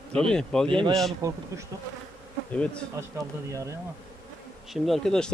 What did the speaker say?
Tabii bal gelmiş. Beni bayağı bir korkutmuştu. Evet. Aç kaldı diye araya ama. Şimdi arkadaşlar.